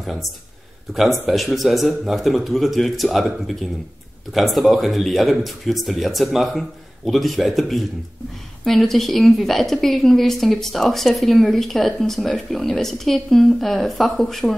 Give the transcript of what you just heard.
Kannst. Du kannst beispielsweise nach der Matura direkt zu arbeiten beginnen. Du kannst aber auch eine Lehre mit verkürzter Lehrzeit machen oder dich weiterbilden. Wenn du dich irgendwie weiterbilden willst, dann gibt es da auch sehr viele Möglichkeiten, zum Beispiel Universitäten, Fachhochschulen.